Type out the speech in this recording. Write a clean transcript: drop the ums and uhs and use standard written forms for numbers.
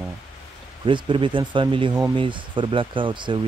Respect and family homies for the blackout, so.